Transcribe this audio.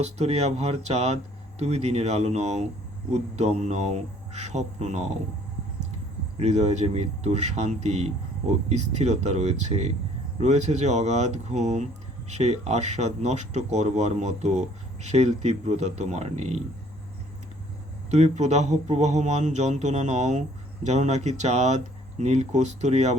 কস্তুরী আভার চাঁদ, তুমি দিনের আলো নও, উদ্যম নও, স্বপ্ন নও। হৃদয়ে যে মৃত্যুর শান্তি ও স্থিরতা রয়েছে, রয়েছে যে অগাধ ঘুম, সেই আস্বাদ নষ্ট করবার মতো শেল তীব্রতা তোমার নেই। তুমি প্রদাহ প্রবাহমান যন্ত্রণা নও, জানো নাকি চাঁদ, নীল কস্তুরী।